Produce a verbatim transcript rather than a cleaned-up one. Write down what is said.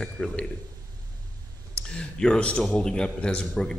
Tech related. Euro's still holding up. It hasn't broken.